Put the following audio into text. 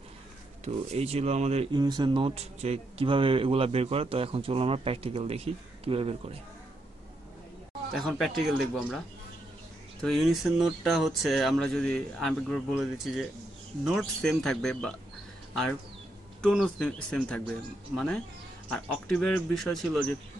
তো এই ছিল আমাদের ইউনিসন নোট, যে কিভাবে এগুলা বের করে। তো এখন চলো আমরা প্র্যাকটিক্যাল দেখি কিভাবে বের করে। তো এখন প্র্যাকটিক্যাল দেখবো আমরা। তো ইউনিসন নোটটা হচ্ছে, আমরা যদি আমি একবার বলে দিচ্ছি যে নোট সেম থাকবে বা আর টোনও সেম থাকবে, মানে আর অক্টেভের বিষয় ছিল যে।